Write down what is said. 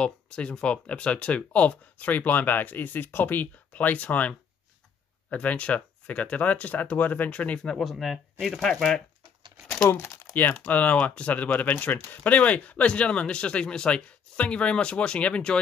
Season 4, Episode 2 of 3 Blind Bags. It's this Poppy Playtime adventure figure. Did I just add the word adventure in even that wasn't there? Need a pack back. Boom. Yeah, I don't know why I just added the word adventure in. But anyway, ladies and gentlemen, this just leaves me to say thank you very much for watching. If you have enjoyed